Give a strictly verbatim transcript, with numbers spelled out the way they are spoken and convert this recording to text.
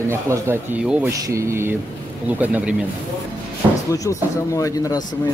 Не охлаждать и овощи, и лук одновременно. Случился со мной один раз, мы.